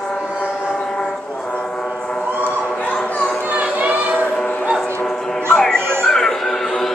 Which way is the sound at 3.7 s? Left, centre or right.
Right.